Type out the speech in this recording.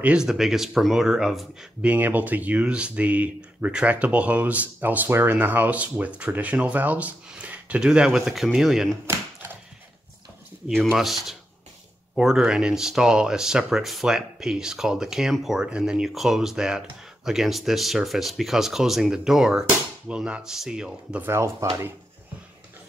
Is the biggest promoter of being able to use the retractable hose elsewhere in the house with traditional valves. To do that with the Chameleon, you must order and install a separate flat piece called the cam port, and then you close that against this surface because closing the door will not seal the valve body.